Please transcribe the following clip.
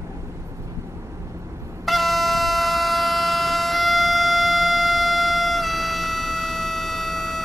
(no speech)